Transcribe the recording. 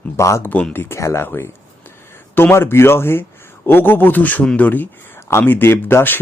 বাঘবন্দি খেলা হয়ে। তোমার বিরহে ওগো বধূ সুন্দরী, আমি দেবদাসের।